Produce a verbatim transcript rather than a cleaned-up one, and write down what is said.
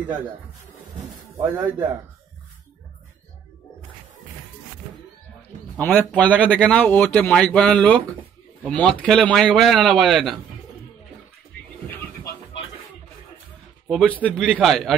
আমাদের পয়দাকে দেখে নাও, ও হচ্ছে মাইক বাজানোর লোক। ও মদ খেলে মাইক বাজায়, না বাজায় না। ও বেশি বিড়ি খায় আর।